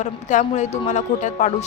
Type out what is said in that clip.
त्यामुळे तुम्हाला खोट्यात पाडू.